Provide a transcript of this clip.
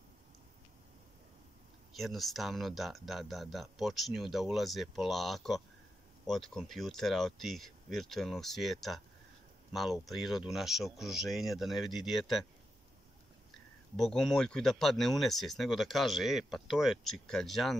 Jednostavno da počinju da ulaze polako od kompjutera, od tih virtuelnog svijeta, malo u prirodu, naše okruženje, da ne vidi dijete bogomoljku i da padne u nesvijest, nego da kaže, e, pa to je Čika.